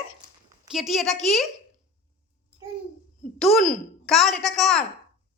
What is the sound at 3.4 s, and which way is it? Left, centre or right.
A woman's voice, centre.